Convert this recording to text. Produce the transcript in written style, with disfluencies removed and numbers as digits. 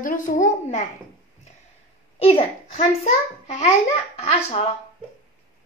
ندرسه معا. إذا 5 على 10.